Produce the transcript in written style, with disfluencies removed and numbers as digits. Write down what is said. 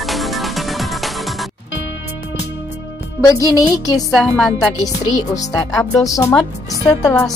Begini kisah mantan istri Ustadz Abdul Somad setelah